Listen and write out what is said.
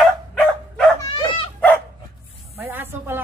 May aso pala.